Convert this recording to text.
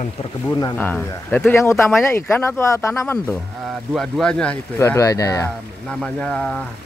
Perkebunan itu ya. Itu yang utamanya ikan atau tanaman tuh? Dua-duanya itu ya. Dua-duanya ya. Namanya.